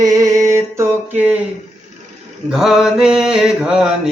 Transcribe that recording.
তোকে ঘনে ঘনে।